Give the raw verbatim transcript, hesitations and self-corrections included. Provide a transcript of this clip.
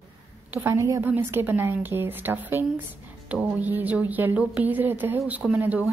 तो फाइनली अब हम इसके बनाएंगे स्टफिंग्स। तो ये जो येलो पीस रहते हैं उसको मैंने दो।